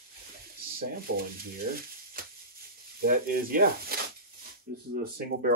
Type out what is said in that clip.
Sample in here. That is, yeah, this is a single barrel.